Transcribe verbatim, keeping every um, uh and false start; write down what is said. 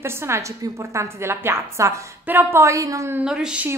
Personaggi più importanti della piazza, però poi non, non riuscivo.